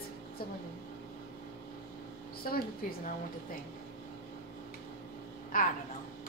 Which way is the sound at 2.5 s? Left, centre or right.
Left.